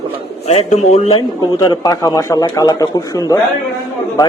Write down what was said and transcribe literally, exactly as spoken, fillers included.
একদম old line কবুতরের পাখা মাশাআল্লাহ, কালারটা খুব সুন্দর। ভাই।